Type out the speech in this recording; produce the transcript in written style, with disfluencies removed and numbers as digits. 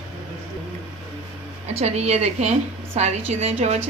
अच्छा जी, ये देखें सारी चीज़ें जो अच्छे।